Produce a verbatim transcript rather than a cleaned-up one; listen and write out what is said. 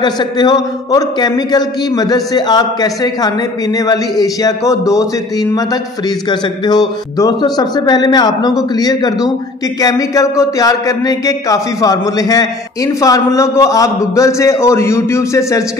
कर सकते हो और केमिकल की मदद से आप कैसे खाने पीने वाली अशिया को दो से तीन माह तक फ्रीज कर सकते हो। दोस्तों, सबसे पहले मैं आप लोगों को क्लियर कर दूं कि केमिकल को तैयार करने के काफी फार्मूले हैं। इन फार्मूलों को आप गूगल से और यूट्यूब से सर्च।